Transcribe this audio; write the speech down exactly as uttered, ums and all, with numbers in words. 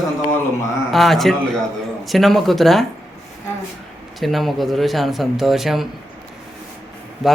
సొంత వాళ్ళు మా ఆ, చి- కాదు. చిన్నమ్మ కూతురా? చిన్నమ్మ కూతురు, చాలా సంతోషం.